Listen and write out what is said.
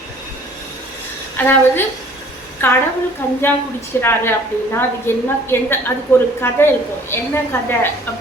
அதாவது கடவுள் கஞ்சா குடிக்கிறாரு அப்படின்னா அதுக்கு என்ன, அதுக்கு ஒரு கதை இருக்கும். என்ன கதை?